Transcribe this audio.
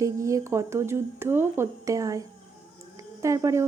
গিয়ে কত যুদ্ধ করতে হয়। তারপরে।